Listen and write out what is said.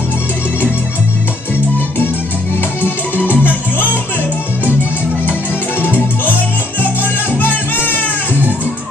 ¡Ay, hombre! ¡Todo el mundo con las palmas!